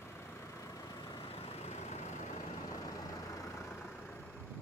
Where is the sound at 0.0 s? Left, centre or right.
Left.